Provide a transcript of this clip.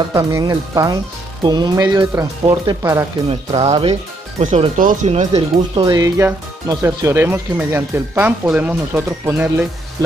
También el pan con un medio de transporte para que nuestra ave, pues sobre todo si no es del gusto de ella, nos cercioremos que mediante el pan podemos nosotros ponerle.